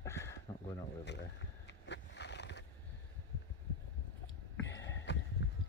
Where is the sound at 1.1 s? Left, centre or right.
Left.